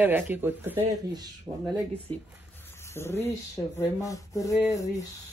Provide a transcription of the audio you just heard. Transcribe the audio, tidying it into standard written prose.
Yake iko très riche, angalia gisi iko riche, vraiment très riche.